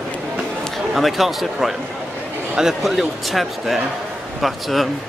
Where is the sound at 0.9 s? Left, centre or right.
Centre.